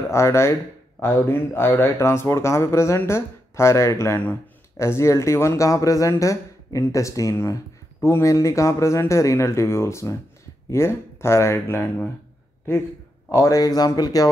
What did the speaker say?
Iodide iodine iodide transport कहाँ पे present है? थायराइड ग्लैंड में। SGLT1 कहाँ प्रेजेंट है? इंटेस्टीन में। 2 मेनली कहाँ प्रेजेंट है? रीनल ट्यूब्यूल्स में, ये थायराइड ग्लैंड में। ठीक, और एक एग्जाम्पल क्या?